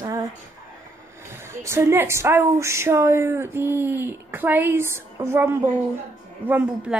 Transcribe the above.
So next I will show the Clays Rumble Blade.